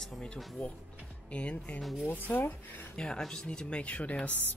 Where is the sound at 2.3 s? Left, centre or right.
Left.